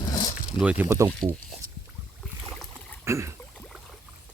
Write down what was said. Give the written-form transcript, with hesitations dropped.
โดยที่บ่ต้องปลูก